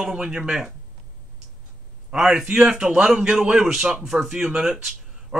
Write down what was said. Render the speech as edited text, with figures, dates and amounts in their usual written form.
Them when you're mad. All right, if you have to let them get away with something for a few minutes or